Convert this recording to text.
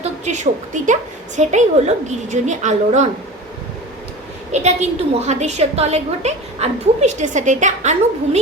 যে শক্তিটা সেটাই হলো গিরিজনী আলোড়ন। এটা কিন্তু মহাদেশের তলে ঘটে, আর ভূপৃষ্ঠের সাথে এটা আনুভূমিক।